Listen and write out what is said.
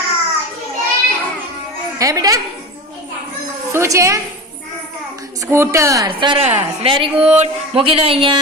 હે બેટા, શું છે? સ્કૂટર. સરસ, વેરી ગુડ. મૂકી દો અહીંયા.